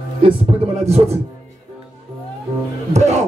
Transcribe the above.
Esprit de maladie sorti. Dehors.